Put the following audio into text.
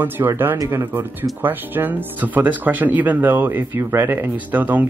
Once you are done, you're gonna go to 2 questions. So for this question, even though if you read it and you still don't